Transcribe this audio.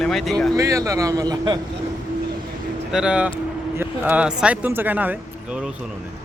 माहिती का? झोप नाही येणार आम्हाला. तर साहेब, तुमचं काय नाव आहे? गौरव सोनवणे.